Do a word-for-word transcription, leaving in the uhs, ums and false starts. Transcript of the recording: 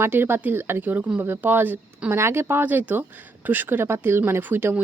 মাটির পাতিল আর কি ওরকমভাবে পাওয়া, মানে আগে পাওয়া যাইতো ঠুস করে পাতিল, মানে ফুইটা।